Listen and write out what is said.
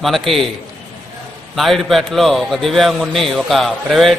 మనకి నాయుడుపేటలో ఒక దివ్యాంగుణ్ణి ఒక ప్రైవేట్